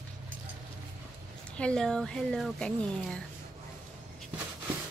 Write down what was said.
Hello, hello cả nhà.